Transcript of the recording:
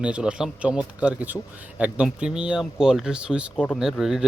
নিয়ে চলে আসলাম চমৎকার কিছু একদম প্রিমিয়াম কোয়ালিটির সুইস কটনের রেডি।